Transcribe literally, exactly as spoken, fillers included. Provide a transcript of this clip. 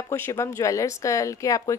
आपको शिवम ज्वेलर्स कल के आपको।